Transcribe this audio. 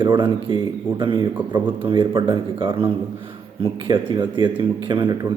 గెలవడానికి, కూటమి యొక్క ప్రభుత్వం ఏర్పడడానికి కారణం అతి అతి అతి ముఖ్యమైనటువంటి.